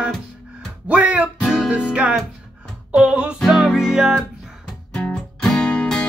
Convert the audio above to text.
Way up to the sky, oh starry eyed.